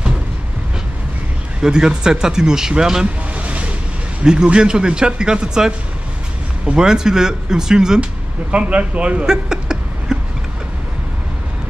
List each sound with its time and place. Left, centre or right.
1.6 s speech: centre
3.3 s a sound: right
4.2 s speech: centre
6.7 s speech: centre
8.0 s speech: right